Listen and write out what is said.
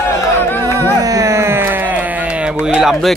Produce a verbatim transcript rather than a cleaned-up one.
แหม่บุรีรัมย์ด้วย